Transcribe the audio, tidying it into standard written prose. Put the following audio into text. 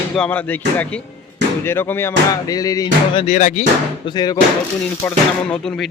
কিন্তু আমরা দেখিয়ে রাখি। তো যেরকমই আমরা daily daily information দিয়ে রাখি, তো সেরকম নতুন ইনফরমেশন আমার নতুন ভিডিও।